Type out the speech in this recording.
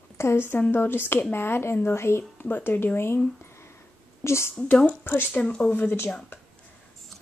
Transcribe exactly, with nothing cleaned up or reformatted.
'Cause then they'll just get mad and they'll hate what they're doing. Just don't push them over the jump.